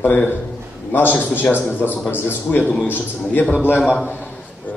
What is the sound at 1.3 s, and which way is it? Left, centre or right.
Speech, left.